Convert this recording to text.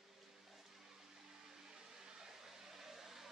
(no speech)